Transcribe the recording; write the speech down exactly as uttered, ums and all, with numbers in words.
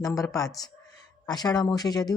Number पाच, आषाढ अमावस्येच्या दिवशी.